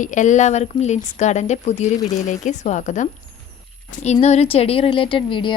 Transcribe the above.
എല്ലാവർക്കും ലിൻസ് ഗാർഡന്റെ പുതിയൊരു വീഡിയോയിലേക്ക് സ്വാഗതം. ഇന്നൊരു ചെടി റിലേറ്റഡ് വീഡിയോ.